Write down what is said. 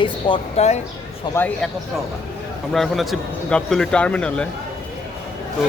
এই স্পটটায় সবাই একত্র হবা। আমরা এখন আছি গাবতলী টার্মিনালে। তো।